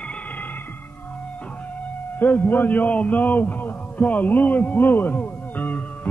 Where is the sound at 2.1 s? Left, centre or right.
Left.